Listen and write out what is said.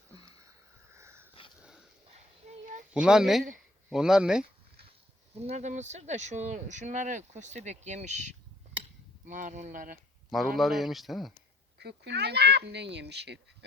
Bunlar ne? Onlar ne? Bunlar da mısır da şunları köstebek yemiş. Marulları. Marulları yemiş değil mi? Kökünden kökünden yemiş hep.